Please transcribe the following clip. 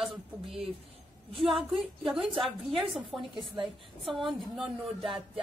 Some people behave. You are going to have been hearing some funny cases like someone did not know that.